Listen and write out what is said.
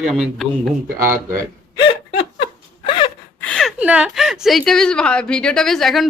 আমি ঘুম ঘুম কে আ গয়ে। না, সেইটা বেশ ভিডিওটা বেশ এখন।